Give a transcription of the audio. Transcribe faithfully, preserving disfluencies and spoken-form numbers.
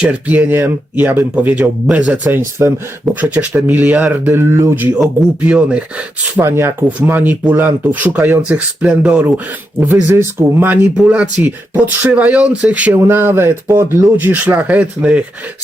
Cierpieniem, ja bym powiedział bezeceństwem, bo przecież te miliardy ludzi ogłupionych, cwaniaków, manipulantów, szukających splendoru, wyzysku, manipulacji, podszywających się nawet pod ludzi szlachetnych.